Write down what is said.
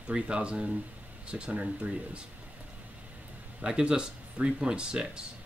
3,603 is. That gives us 3.6.